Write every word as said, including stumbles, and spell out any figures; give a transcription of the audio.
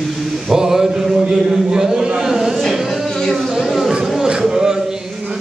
Haydi.